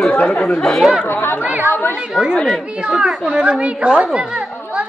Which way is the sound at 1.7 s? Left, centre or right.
Left.